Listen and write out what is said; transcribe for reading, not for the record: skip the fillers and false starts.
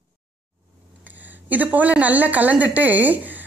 இது போல் நல்லா கலந்துட்டு.